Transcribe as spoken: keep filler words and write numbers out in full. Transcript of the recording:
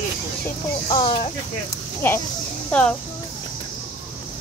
People are okay. So.